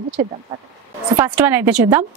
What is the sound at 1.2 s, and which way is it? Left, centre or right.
Speech, centre.